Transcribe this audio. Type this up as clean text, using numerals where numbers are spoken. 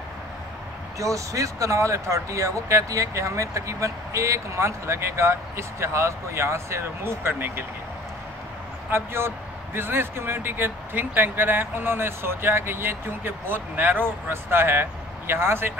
जो Suez canal authority है वो कहती है कि हमें तकरीबन एक मंथ लगेगा इस जहाज़ को यहाँ से रिमूव करने के लिए। अब जो बिज़नेस कम्युनिटी के थिंक टैंकर हैं उन्होंने सोचा कि ये चूँकि बहुत नैरो रास्ता है, यहाँ से।